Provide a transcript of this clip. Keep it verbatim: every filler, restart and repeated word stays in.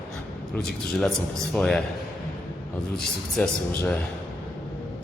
Ludzi, którzy lecą po swoje, od ludzi sukcesu, że